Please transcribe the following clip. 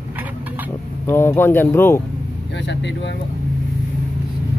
Rokok jan, Bro. Yo, sate dua, Mbok.